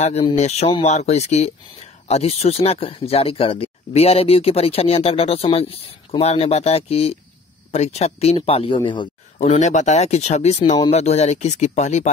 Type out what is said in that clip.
ने सोमवार को इसकी अधिसूचना जारी कर दी। BRABU की परीक्षा नियंत्रक डॉक्टर सुमन कुमार ने बताया कि परीक्षा 3 पालियों में होगी। उन्होंने बताया कि 26 नवंबर 2021 की पहली पाली।